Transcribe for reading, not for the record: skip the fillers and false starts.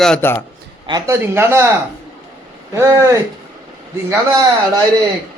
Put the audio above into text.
आता आता धिंगाणा, ए धिंगाणा डायरेक्ट.